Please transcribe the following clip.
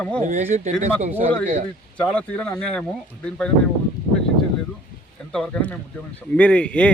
ఇది మాకు ఇది చాలా తీరని అన్యాయము. దీనిపైన మేము ఉపేక్షించేది లేదు. ఎంతవరకైనా మేము ఉద్యమిస్తాం. మీరు ఏ